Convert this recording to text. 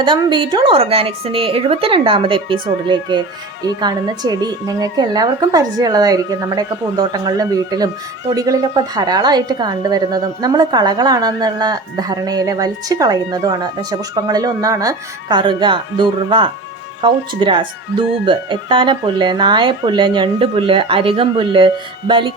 സ്വാഗതം ബീറ്റൂൺ ഓർഗാനിക്സിന്റെ 72ാമത് എപ്പിസോഡിലേക്ക്. ഈ കാണുന്ന ചെടി നിങ്ങൾക്ക് എല്ലാവർക്കും പരിചയമുള്ളതായിരിക്കും. നമ്മുടെയൊക്കെ പൂന്തോട്ടങ്ങളിലും വീട്ടിലും തൊടികളിലൊക്കെ ധാരാളമായിട്ട് കണ്ടുവരുന്നതും നമ്മൾ കളകളാണെന്നുള്ള ധാരണയിൽ വലിച്ചു കളയുന്നതുമാണ്. ദശപുഷ്പങ്ങളിൽ ഒന്നാണ് കറുക, ദുർവ, കൗച്ച് ഗ്രാസ്, ദൂബ്, എത്താനപ്പുല്ല്, നായപ്പുല്ല്, ഞണ്ടുപുല്ല്, അരുകമ്പുല്ല്, ബലി.